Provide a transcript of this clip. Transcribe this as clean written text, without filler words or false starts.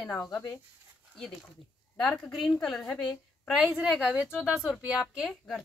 लेना होगा बे। ये देखो बे, dark green colour है बे, प्राइस रहेगा बे 1400 रुपये आपके घर।